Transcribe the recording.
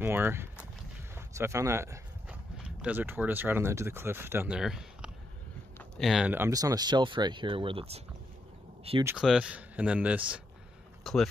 More. So I found that desert tortoise right on the edge of the cliff down there. And I'm just on a shelf right here where that's huge cliff and then this cliff.